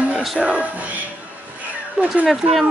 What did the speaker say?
Zo. Moet je even.